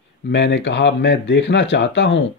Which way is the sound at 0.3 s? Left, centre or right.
Left.